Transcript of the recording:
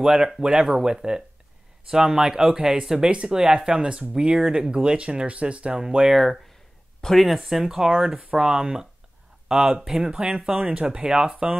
whatever with it. So I'm like, okay, so basically I found this weird glitch in their system where putting a SIM card from a payment plan phone into a paid off phone.